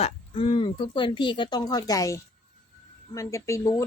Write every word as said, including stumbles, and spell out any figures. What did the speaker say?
อืมเพื่อนๆพี่ก็ต้องเข้าใจ มันจะไปรู้